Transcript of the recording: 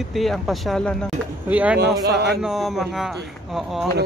City, ang pasyalan ng We are now sa ano mga oo.